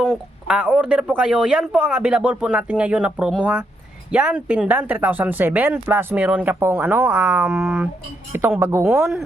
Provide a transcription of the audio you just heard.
Order po kayo. Yan po ang available po natin ngayon na promo ha. Yan, pindan 3,007 plus meron ka pong ano, itong bagungon.